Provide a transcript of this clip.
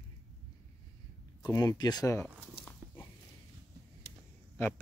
Cómo empieza a